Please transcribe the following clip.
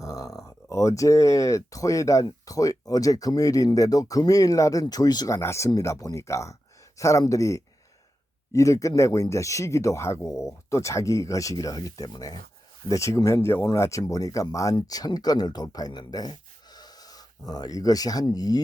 어제 어제 금요일인데도 금요일 날은 조회수가 낮습니다. 보니까 사람들이 일을 끝내고 이제 쉬기도 하고 또 자기 것이기도 하기 때문에. 근데 지금 현재 오늘 아침 보니까 11,000건을 돌파했는데 이것이 한